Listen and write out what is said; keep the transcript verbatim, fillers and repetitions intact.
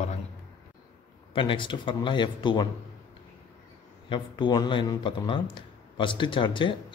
வராங்க. இப்போ next formula F two one. F two ஒன்ல என்னென்னு பார்த்தோம்னா, ஃபஸ்ட்டு சார்ஜு.